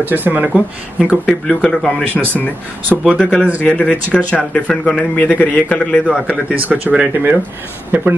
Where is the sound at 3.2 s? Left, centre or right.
Centre.